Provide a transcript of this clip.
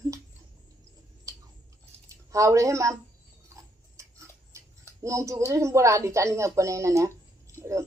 ꯍꯥꯎꯔꯦꯍꯦ ꯃꯌꯥꯝ꯫ ꯅꯣꯡ ꯆꯨꯕꯁꯦ ꯁꯨꯝ ꯕꯣꯔꯥꯗꯤ ꯆꯥꯅꯤꯡꯉꯛꯄꯅꯦ ꯑꯩꯅꯅꯦ꯫ ꯑꯗꯣ꯫